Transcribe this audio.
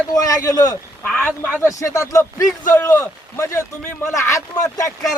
वाया गेलं, आज माझं शेतातलं पीक जळलं, म्हणजे तुम्ही मला आत्महत्या.